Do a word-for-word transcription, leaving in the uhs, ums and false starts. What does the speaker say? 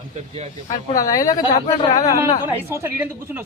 ఇప్పుడు అది అయ్యేదాకా జాబ్ క్యాలెండర్ రాదా అన్న? ఐదు సంవత్సరాలు ఈడెందుకు కూర్చున్నావు?